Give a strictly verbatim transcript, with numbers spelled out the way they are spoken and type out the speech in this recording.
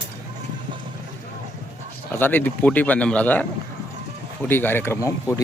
Brother, ఇది పోటీ పందెం బ్రదర్, పోటీ కార్యక్రమం, పోటీ.